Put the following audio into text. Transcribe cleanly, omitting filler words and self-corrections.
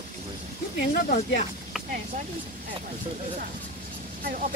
这边较大只。哎，无要紧，哎，还有。